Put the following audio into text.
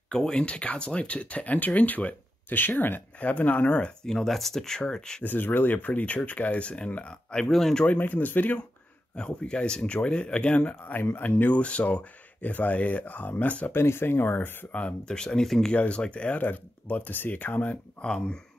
Go into God's life, to enter into it, to share in it. Heaven on earth, you know, that's the church. This is really a pretty church, guys, and I really enjoyed making this video. I hope you guys enjoyed it. Again, I'm new, so if I messed up anything or if there's anything you guys like to add, I'd love to see a comment.